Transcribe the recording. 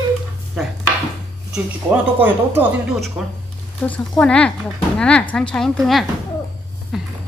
Đây, chỉ có là tôi coi tôi cho thì tôi chỉ có. Tôi sao qua nè, rồi nè, sáng trái từ nha.